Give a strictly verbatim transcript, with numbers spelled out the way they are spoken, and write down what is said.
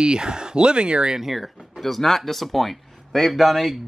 The living area in here does not disappoint. They've done a